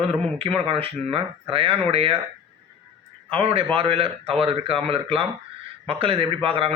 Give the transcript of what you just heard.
வந்து ரொம்ப முக்கியமான கான்வர்சேஷன்னா, ரயானுடைய அவனுடைய பார்வையில் தவறு இருக்காமல் இருக்கலாம். மக்கள் இதை எப்படி பார்க்குறாங்க.